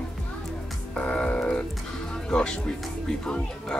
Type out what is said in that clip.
Gosh, people.